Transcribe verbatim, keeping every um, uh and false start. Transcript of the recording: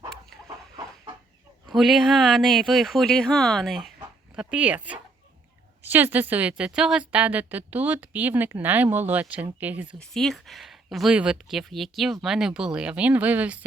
Хулігани, ви хулігани. Капець. Що стосується цього стада, то тут півник наймолодшенький з усіх виводків, які в мене були. Він вивівся.